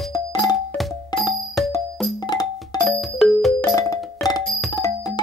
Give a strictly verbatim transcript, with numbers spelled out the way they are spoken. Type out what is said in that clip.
(no speech)